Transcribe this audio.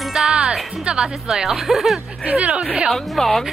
진짜 진짜 맛있어요. 드시러 오세요. 악마.